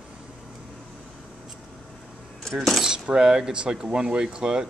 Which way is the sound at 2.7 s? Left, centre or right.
Centre.